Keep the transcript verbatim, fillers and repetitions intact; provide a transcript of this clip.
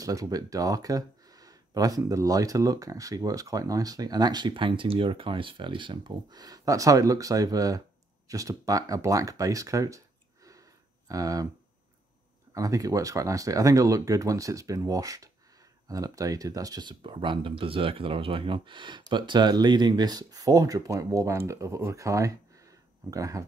A little bit darker, but I think the lighter look actually works quite nicely, and actually painting the Uruk-hai is fairly simple. That's how it looks over just a, back, a black base coat. Um, and I think it works quite nicely. I think it'll look good once it's been washed and then updated. That's just a, a random berserker that I was working on. But uh, leading this four hundred point warband of Uruk-hai, I'm gonna have